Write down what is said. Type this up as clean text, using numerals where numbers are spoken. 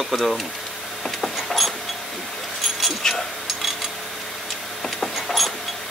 거든.